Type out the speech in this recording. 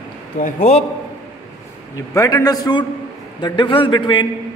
तो I hope you better understood the difference between.